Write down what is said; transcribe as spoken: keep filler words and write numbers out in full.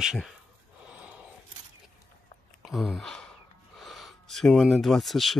Сегодня двадцать шесть.